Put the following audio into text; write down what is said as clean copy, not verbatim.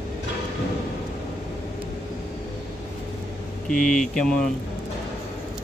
কি কেমন?